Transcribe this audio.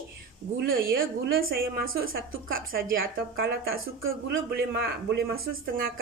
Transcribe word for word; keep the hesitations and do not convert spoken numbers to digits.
Gula ya, gula saya masuk satu cup saja, atau kalau tak suka gula boleh ma- boleh masuk setengah.